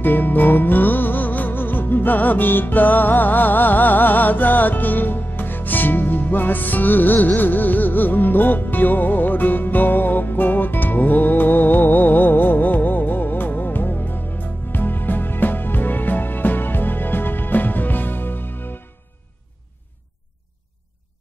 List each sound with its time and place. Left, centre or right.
0.0 s music: left